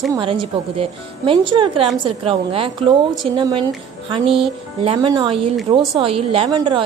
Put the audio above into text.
மறைஞ்சு போகுது. Menstrual cramps இருக்கிறவங்க clove, cinnamon, honey, lemon oil, rose oil, lavender.